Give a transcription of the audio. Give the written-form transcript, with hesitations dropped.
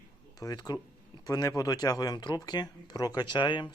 Не подотягуємо трубки, прокачаємо.